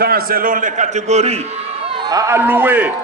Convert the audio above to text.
Selon les catégories à allouer.